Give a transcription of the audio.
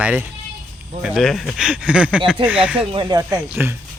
หลายเด้ เด้อ แอบเทิงแอบเทิงมันเดียวเตะ